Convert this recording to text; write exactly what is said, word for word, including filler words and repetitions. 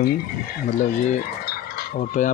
मतलब ये ऑटो यहाँ।